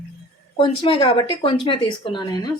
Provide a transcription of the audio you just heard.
కొంచెమే కాబట్టి కొంచెమే తీసుకున్నాను నేను.